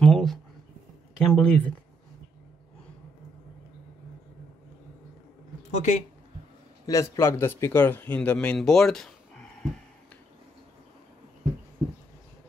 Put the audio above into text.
Small, can't believe it. Okay, let's plug the speaker in the main board.